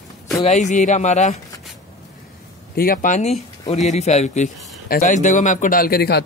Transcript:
तो गाइस ये रहा हमारा, ठीक है, पानी और ये रही फेविक्विक। गाइस देखो मैं आपको डाल के दिखाता।